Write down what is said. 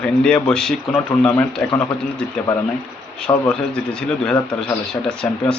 India বৈশ্বিক কোনো tournament এখনও পর্যন্ত জিততে পারে নাই। সর্বশেষ জিতেছিল 2013 সালে, সেটা চ্যাম্পিয়ন্স।